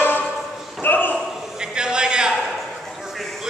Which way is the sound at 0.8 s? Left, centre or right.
Left.